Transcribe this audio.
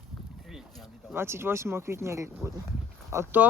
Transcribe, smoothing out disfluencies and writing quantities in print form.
Квітня відомо. 28 квітня рік буде. А то.